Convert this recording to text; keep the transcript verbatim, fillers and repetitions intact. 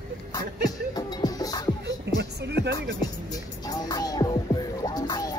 お前それで何ができんだよ。